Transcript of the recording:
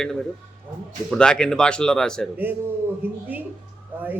మీరు ఇప్పుడు దాకా ఎన్ని భాషల్లో రాశారు? నేను హిందీ,